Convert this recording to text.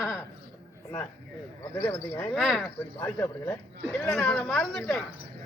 அண்ணா, வந்ததே வந்தீங்க, கொஞ்சம் பால் சாப்பிடுங்களேன். இல்ல, நான் அதை மறந்துட்டேன்.